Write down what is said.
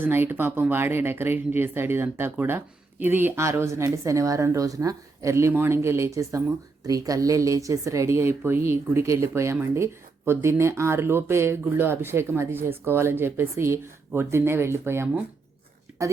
Night పాపం వాడే decoration చేశాడు ఇదంతా కూడా. ఇది ఆ రోజునండి, శనివారం రోజున ఎర్లీ మార్నింగే లేచేసాము. 3 కల్లే లేచేసి రెడీ అయిపోయి గుడికి వెళ్ళిపోయామండి. పొద్దున్నే 6 లోపే గుళ్ళో అభిషేకం అది చేసుకోవాలని చెప్పేసి పొద్దున్నే వెళ్ళిపోయాము. అది.